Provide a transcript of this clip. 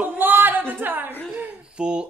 A lot of the time. Full.